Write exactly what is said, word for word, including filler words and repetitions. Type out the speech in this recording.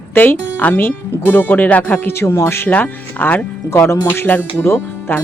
তেই আমি গুঁড়ো করে রাখা কিছু মশলা আর গরম মশলার গুঁড়ো তার।